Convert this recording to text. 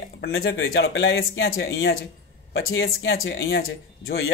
આપણે નજર કરીએ, ચાલો, પહેલાં એસ ક્યાં છે? અહીંયા છે. પછી એસ ક્યાં છે? અહીંયા છે. જો.